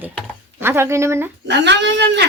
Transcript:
ମାଛ କିଣିନେবেন না? না না না না না।